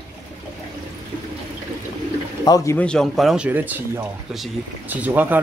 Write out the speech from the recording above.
啊，基本上白龙雪咧饲吼，就是饲一寡较。